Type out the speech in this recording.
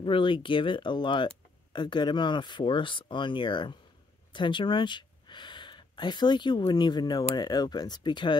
Really give it a good amount of force on your tension wrench, I feel like you wouldn't even know when it opens, because